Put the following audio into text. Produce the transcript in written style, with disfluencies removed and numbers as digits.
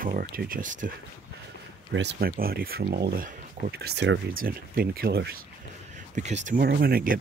Forward to just to rest my body from all the corticosteroids and painkillers, because tomorrow when I get